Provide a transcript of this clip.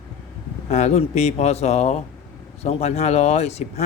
รุ่นปีพ.ศ. 2515